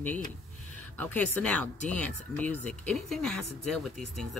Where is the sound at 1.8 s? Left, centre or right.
Right.